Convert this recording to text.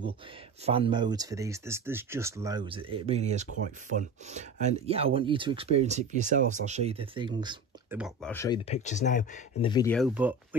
Fan modes for these. There's just loads. It really is quite fun. And yeah, I want you to experience it for yourselves. I'll show you the things. Well, I'll show you the pictures now in the video, but